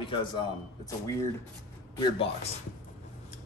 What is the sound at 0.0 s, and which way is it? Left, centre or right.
A man's voice, centre.